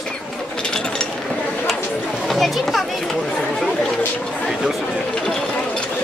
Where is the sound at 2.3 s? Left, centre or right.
Centre.